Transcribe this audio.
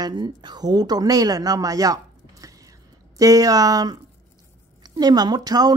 Hú trộn này là nó mà giờ thì nên mà mất thâu.